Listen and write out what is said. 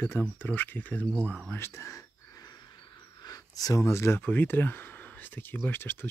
Там трошки якась була, бачите. Це у нас для повітря. Ось такі, бачите, штучки.